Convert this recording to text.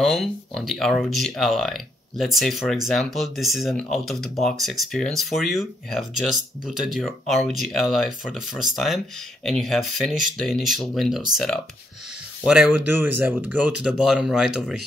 Home on the ROG Ally. Let's say, for example, this is an out-of-the-box experience for you. You have just booted your ROG Ally for the first time and you have finished the initial Windows setup. What I would do is I would go to the bottom right over